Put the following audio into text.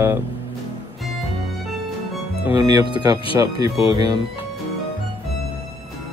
I'm gonna meet up with the coffee shop people again.